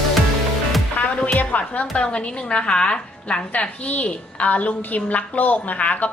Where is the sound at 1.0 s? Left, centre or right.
Left.